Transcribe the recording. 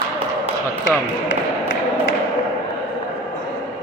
खत्म।